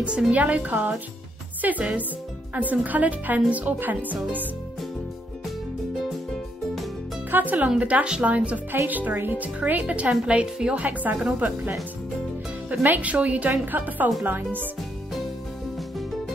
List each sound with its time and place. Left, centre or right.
0.3 s a woman's voice: right
7.2 s a woman's voice: right
10.8 s a woman's voice: right
12.8 s a woman's voice: right